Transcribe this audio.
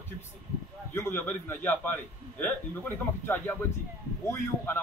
Chips, vyombo vya habari vinajaa pale. Imekuwa ni kama kitu cha ajabu eti huyu ana.